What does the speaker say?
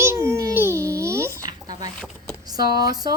งหนี อ่ะต่อไป ซอโซ